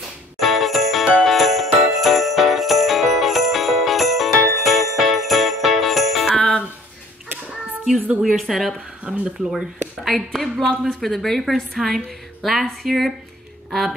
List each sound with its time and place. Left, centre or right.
0.4 s music: centre
1.2 s jingle bell: centre
6.3 s music: centre
8.2 s a woman's voice: centre
11.1 s a woman's voice: centre